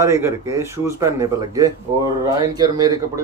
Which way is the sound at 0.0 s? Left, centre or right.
Centre.